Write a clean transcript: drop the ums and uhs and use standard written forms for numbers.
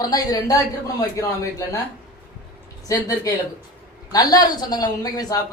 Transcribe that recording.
தான் இது ரெண்டாவது ட்ரிப் நம்ம வைக்கிறோம் நம்ம வீட்டில். என்ன செந்திருக்கையில நல்லா இருக்கும் சொந்தங்களா, உண்மைக்குமே சாப்பிட.